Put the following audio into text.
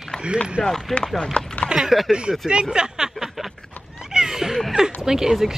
TikTok, TikTok. TikTok. This blanket is